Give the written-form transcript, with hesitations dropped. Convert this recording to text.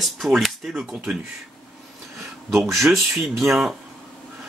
pour lister le contenu. Donc je suis bien.